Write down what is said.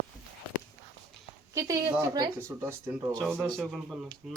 किती याची प्राइस? 10% सूट असते ना राव. 1449.